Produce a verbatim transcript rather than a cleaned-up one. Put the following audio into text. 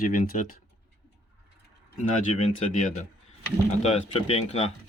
dziewięćset na dziewięćset jeden. A to jest przepiękna.